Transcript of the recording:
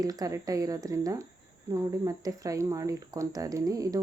ಇಲ್ಲಿ ಕರೆಕ್ಟಾಗಿರೋದ್ರಿಂದ ನೋಡಿ ಮತ್ತೆ ಫ್ರೈ ಮಾಡಿ ಇಟ್ಕೊತಾ ಇದ್ದೀನಿ. ಇದು.